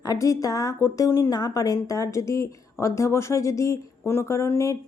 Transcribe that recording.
আর যদি তা করতে উনি না পারেন, তার যদি অধ্যবসায় যদি কোনো কারণে।